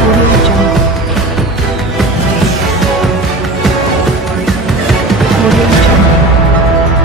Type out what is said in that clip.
Audio Jungle. Audio Jungle.